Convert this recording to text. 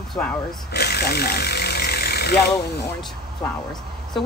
Flowers, some yellow and orange flowers. So.